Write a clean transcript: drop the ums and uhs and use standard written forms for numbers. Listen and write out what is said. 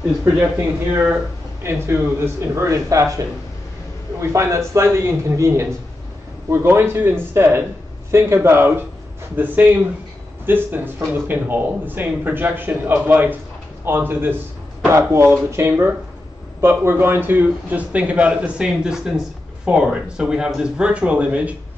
Is projecting here into this inverted fashion. We find that slightly inconvenient. We're going to instead think about the same distance from the pinhole, the same projection of light onto this back wall of the chamber, but we're going to just think about it the same distance forward. So we have this virtual image.